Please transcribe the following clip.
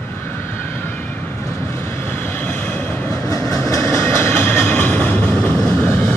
(no speech)